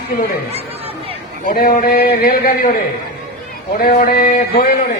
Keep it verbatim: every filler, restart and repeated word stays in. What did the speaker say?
ওড়ে ওড়ে ওড়ে রেলগাড়ি ওড়ে ওড়ে ওড়ে দোয়েল ওড়ে।